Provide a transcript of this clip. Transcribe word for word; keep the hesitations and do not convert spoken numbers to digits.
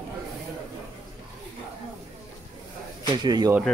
这是有这。